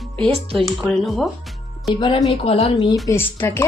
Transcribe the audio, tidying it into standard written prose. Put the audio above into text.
Paste তৈরি করে নেব। এবার আমি এই কলার মিহি পেস্টটাকে